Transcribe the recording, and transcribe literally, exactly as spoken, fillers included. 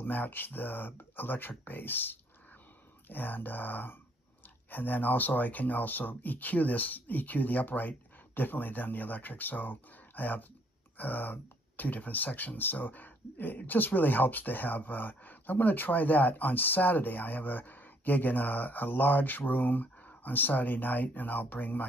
Match the electric bass. And, uh, and then also I can also E Q this, E Q the upright differently than the electric. So I have, uh, two different sections. So it just really helps to have, uh, I'm gonna try that on Saturday. I have a gig in a, a large room on Saturday night, and I'll bring my